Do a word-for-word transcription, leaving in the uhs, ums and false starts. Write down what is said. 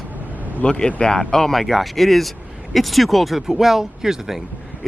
Look at that. Oh my gosh, it is, it's too cold for the pool. Well, here's the thing.